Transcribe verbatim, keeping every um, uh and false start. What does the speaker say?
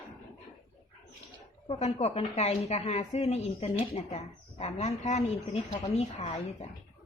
พวกกรรกกรรไกรนี่ก็หาซื้อในอินเทอร์เน็ตนะจ๊ะตามร้านค้าในอินเทอร์เน็ตเขาก็มีขายอยู่จ้ะ